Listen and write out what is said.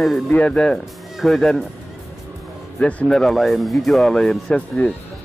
Bir yerde köyden resimler alayım, video alayım, sesli.